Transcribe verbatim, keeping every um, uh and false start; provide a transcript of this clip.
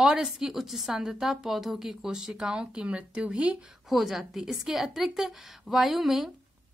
और इसकी उच्च सांद्रता पौधों की कोशिकाओं की मृत्यु भी हो जाती। इसके अतिरिक्त वायु में।